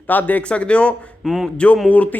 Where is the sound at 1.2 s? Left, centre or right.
Centre.